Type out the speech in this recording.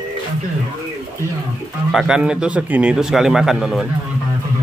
Pakan itu segini itu sekali makan teman-teman.